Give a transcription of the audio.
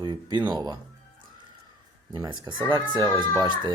Пінова. Німецька селекція. Ось бачите,